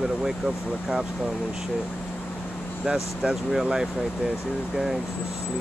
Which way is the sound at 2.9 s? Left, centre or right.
Centre.